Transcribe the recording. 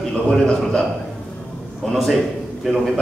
Y lo vuelven a soltar. O no sé qué es lo que pasa.